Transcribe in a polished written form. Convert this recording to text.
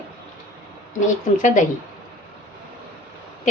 आणि 1 चमचा दही.